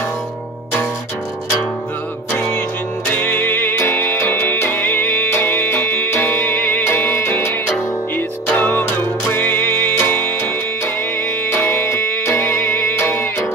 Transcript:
The vision there is blown away.